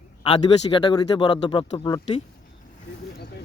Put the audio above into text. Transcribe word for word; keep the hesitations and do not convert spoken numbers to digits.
আদিবাসী ক্যাটাগরিতে বরাদ্দপ্রাপ্ত প্লটটি।